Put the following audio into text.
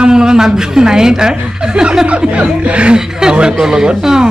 মোৰ লগত মাত নায়েই তাৰ। শাহুৱেকৰ লগত।